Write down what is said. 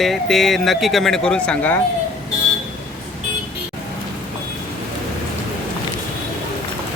ते नक्की कमेंट करून सांगा.